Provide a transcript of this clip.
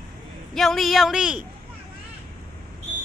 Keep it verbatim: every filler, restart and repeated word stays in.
用力，用力。